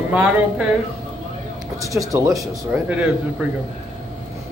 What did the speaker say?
Tomato paste. It's just delicious, right? It is. It's pretty good.